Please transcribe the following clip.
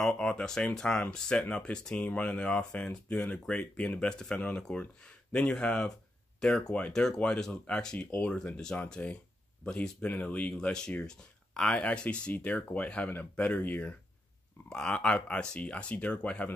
At the same time, setting up his team, running the offense, being the best defender on the court. Then you have Derrick White. Derrick White is actually older than Dejounte, but he's been in the league less years. I actually see Derrick White having a better year. I see Derrick White having